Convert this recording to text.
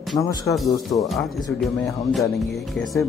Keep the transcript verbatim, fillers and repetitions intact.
नमस्कार दोस्तों, आज इस वीडियो में हम जानेंगे कैसे।